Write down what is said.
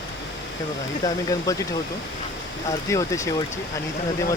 हे बघा, इथं आम्ही गणपती ठेवतो, आरती होते शेवटची आणि इथं नदीमध्ये.